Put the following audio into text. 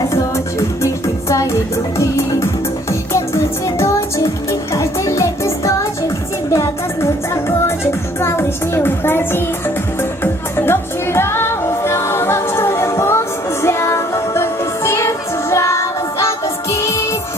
Разочек прижми к своей груди. Я твой цветочек, и каждый лепесточек тебя коснуться хочет. Малыш, не уходи. Но вчера узнала, что любовь увяла, только сердце жало за тоски.